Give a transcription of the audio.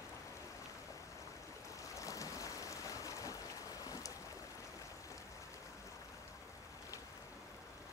(no speech)